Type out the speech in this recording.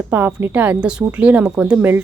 Of பண்ணிவிட்டு அந்த சூட்லேயே நமக்கு வந்து மெல்ட்.